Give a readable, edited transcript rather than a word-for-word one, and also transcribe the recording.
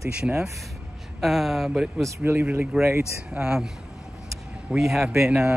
Station F. But it was really, really great. We have been